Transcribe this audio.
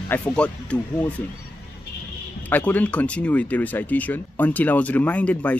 I forgot the whole thing. I couldn't continue with the recitation until I was reminded by